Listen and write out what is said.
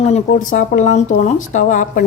கொஞ்சம் போட்டு சாப்பிட்லான்னு தோணும். ஸ்டவ் ஆஃப் பண்ணி.